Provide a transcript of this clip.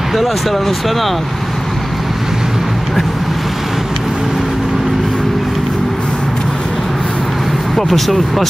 Da là sta la nostra nave. Qua